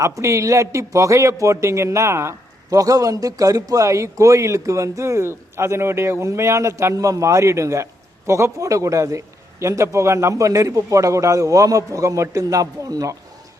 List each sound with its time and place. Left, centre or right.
0.0 s a man's voice: right
2.6 s a man's voice: right